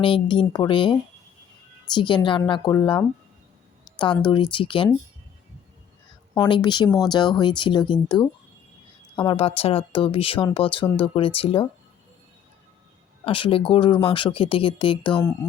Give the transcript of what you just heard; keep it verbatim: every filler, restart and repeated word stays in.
অনেক দিন পরে চিকেন রান্না করলাম, তান্দুরি চিকেন। অনেক বেশি মজাও হয়েছিল কিন্তু, আমার বাচ্চারা তো ভীষণ পছন্দ করেছিল। আসলে গরুর মাংস খেতে খেতে একদম।